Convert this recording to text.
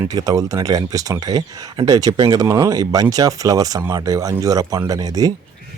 కంటికి తగులుతున్నట్లు అనిపిస్తుంటాయి. అంటే చెప్పాం కదా మనం, ఈ bunch of flowers అన్నమాట అంజూర పండు అనేది.